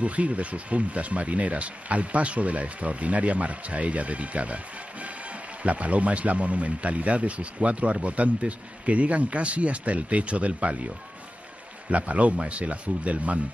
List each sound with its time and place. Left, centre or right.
0.0 s speech: right
5.6 s speech: right
11.9 s speech: right